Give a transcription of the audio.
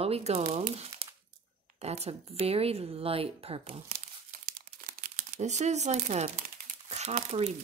Gold. That's a very light purple. This is like a coppery